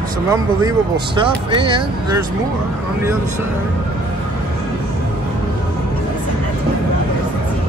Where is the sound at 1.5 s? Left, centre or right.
Centre.